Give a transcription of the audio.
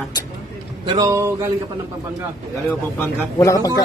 Pero galing ka pa ng Pampanga. Galing ako Pampanga. Wala ka pagka.